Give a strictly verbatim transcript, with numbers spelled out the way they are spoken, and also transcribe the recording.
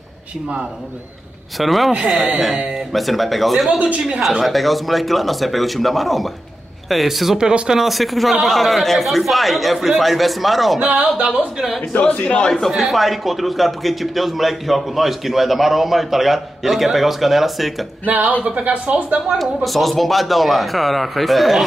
Time maromba. Sério mesmo? É. Mas você não vai pegar os... Você monta o time racha. Você não vai pegar os moleques lá não, você vai pegar o time da maromba. É, vocês vão pegar os canela seca que jogam pra caralho. É Free Fire, é Free Fire versus maromba. Não, da Los Grandes. Los Então, sim, não, então Free Fire contra os caras, porque tipo, tem uns moleques que jogam com nós, que não é da maromba, tá ligado? E ele uhum. quer pegar os canela seca. Não, eu vou pegar só os da maromba. Só os bombadão lá. Caraca, aí é.